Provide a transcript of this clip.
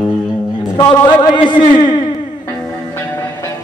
It's called Let Me See.